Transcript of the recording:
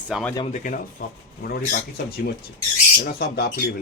আমার যেমন দেখে নাও, সব মোটামুটি পাখি সব ঝিমোচ্ছে, কেন সব গা ফুলিয়ে ফেলে।